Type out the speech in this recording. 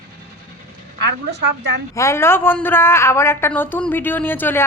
আরগুলো সব জান। হ্যালো বন্ধুরা, আবার একটা নতুন ভিডিও নিয়ে চলে।